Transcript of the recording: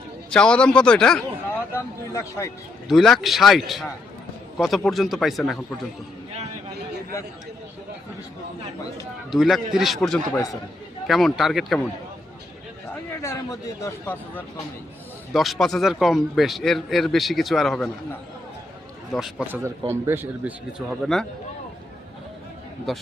চাওয়া দাম কত এটা? চাওয়া দাম 2 লাখ 60। 2 লাখ 60। হ্যাঁ। কত পর্যন্ত পাইছেন এখন পর্যন্ত? 2 লাখ 30 পর্যন্ত পাইছেন। কেমন টার্গেট কেমন? টার্গেট এর মধ্যে 10-5 হাজার কমই। 10-5 হাজার কম বেশ, এর বেশি কিছু আর হবে না? না। 10-5 হাজার কম বেশ, এর বেশি কিছু হবে না। দর্শক।